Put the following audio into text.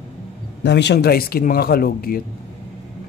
Dami siyang dry skin, mga kalugit.